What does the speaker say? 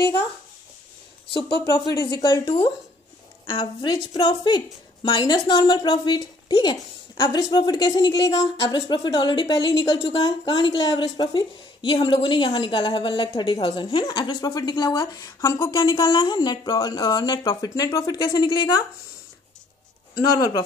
Super profit is equal to average profit minus normal profit, ठीक है। Average profit कैसे निकलेगा? Average profit already पहले ही निकल चुका है। कहाँ निकला है एवरेज प्रॉफिट? ये हम लोगों ने यहाँ निकाला है 1,30,000, है ना, एवरेज प्रॉफिट निकला हुआ है। हमको क्या निकालना है? Net profit. Net profit कैसे निकलेगा? Normal profit.